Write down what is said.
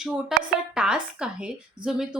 छोटासा टास्क आहे जो मी.